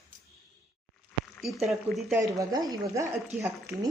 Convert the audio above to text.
ಈ ಥರ ಕುದೀತಾ ಇರುವಾಗ ಇವಾಗ ಅಕ್ಕಿ ಹಾಕ್ತೀನಿ.